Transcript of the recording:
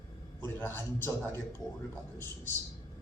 우리는 안전하게 보호를 받을 수 있습니다.